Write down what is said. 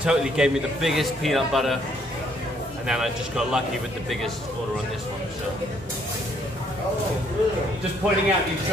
Totally gave me the biggest peanut butter, and then I just got lucky with the biggest order on this one. So, just pointing out, you.